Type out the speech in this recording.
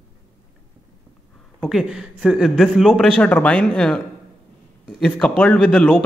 Okay, so this low pressure turbine is coupled with the low